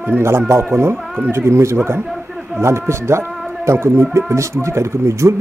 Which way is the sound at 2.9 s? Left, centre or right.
Right.